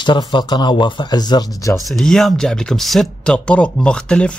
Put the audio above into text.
اشترك في القناة وفعل زر الجرس. اليوم جايب لكم 6 طرق مختلفة.